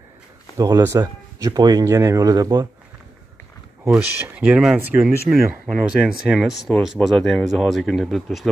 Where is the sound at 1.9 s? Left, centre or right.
Right.